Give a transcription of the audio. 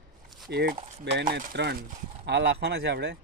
એક, બે ને ત્રણ આ લાખવાના છે આપણે.